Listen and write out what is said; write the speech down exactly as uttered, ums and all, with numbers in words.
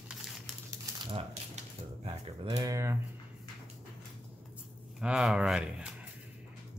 All right, throw the pack over there. Alrighty.